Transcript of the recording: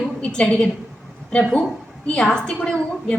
ఇట్లడిగెను, ప్రభు, ఈ ఆస్తికుడవు.